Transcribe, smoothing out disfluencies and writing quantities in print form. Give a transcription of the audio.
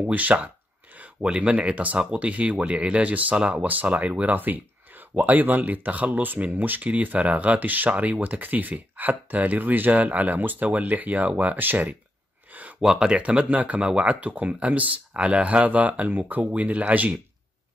الشعر ولمنع تساقطه ولعلاج الصلع والصلع الوراثي، وأيضا للتخلص من مشكل فراغات الشعر وتكثيفه حتى للرجال على مستوى اللحية والشارب. وقد اعتمدنا كما وعدتكم أمس على هذا المكون العجيب.